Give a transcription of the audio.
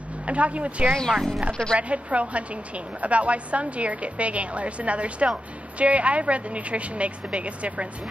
I'm talking with Jerry Martin of the Redhead Pro Hunting Team about why some deer get big antlers and others don't. Jerry, I have read that nutrition makes the biggest difference in